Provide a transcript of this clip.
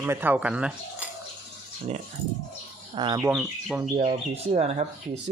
ไม่เท่ากันนะ เนี่ย บ่วงเดียวผีเสื้อนะครับผีเสื้อ